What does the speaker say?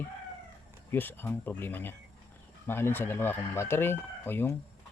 Fuse ang problema niya. Maalin sa dalawa kung battery o yung